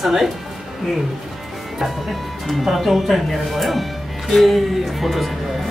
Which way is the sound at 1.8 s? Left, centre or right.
Centre.